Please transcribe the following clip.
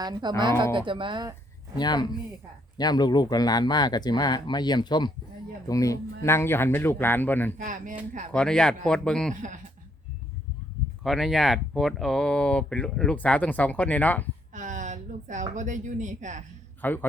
านเขามา อ๋อ เขาก็จะมา ย่ำ นี่ค่ะ ย่ำลูกๆหลานๆมาก็สิมาเยี่ยมชม มาเยี่ยม ตรงนี้นั่งอยู่หันเป็นลูกหลานบ่นั่น ค่ะแม่นค่ะ ขออนุญาตโพสต์เบิ่งขออนุญาตโพสต์โอ้เป็นลูกสาวทั้งสองคนนี่เนาะ ลูกสาวบ่ได้อยู่นี่ค่ะ เขา